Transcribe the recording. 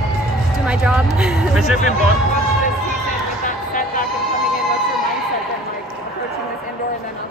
Do my job. Has it been fun? This season with that setback and coming in, what's your mindset been like approaching this indoor and then